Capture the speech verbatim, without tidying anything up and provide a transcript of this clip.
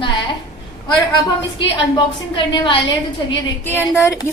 आया है और अब हम इसकी अनबॉक्सिंग करने वाले हैं, तो चलिए देखते हैं। अंदर ये।